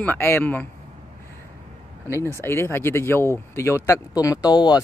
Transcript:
មកអែមហ្មង។ នេះនឹងស្អីទេប្រហែលជាទៅយកទឹកពូម៉ូតូ។